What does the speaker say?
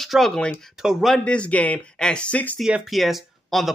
Struggling to run this game at 60 FPS on the